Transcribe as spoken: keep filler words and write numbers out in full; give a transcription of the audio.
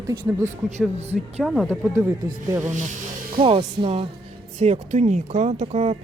Практичне блискуче взуття, треба подивитись, де воно. Класно. Це як туніка, така.